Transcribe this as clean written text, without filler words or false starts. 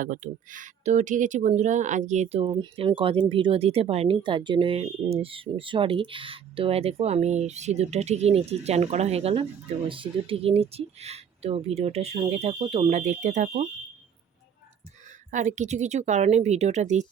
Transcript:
স্বাগতম। তো ঠিক আছে বন্ধুরা, আজকে তো আমি কদিন ভিডিও দিতে পারিনি, তার জন্য সরি। তো দেখো আমি সিঁদুরটা ঠিকই নিচ্ছি, চান করা হয়ে গেল, তো সিঁদুর ঠিকই নিচ্ছি। তো ভিডিওটার সঙ্গে থাকো, তোমরা দেখতে থাকো। আর কিছু কিছু কারণে ভিডিওটা দিচ্ছি।